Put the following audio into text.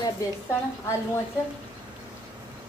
बेसन आलूएं च।